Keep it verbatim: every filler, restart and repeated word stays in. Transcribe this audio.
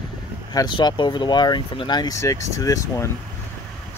I had to swap over the wiring from the ninety-six to this one.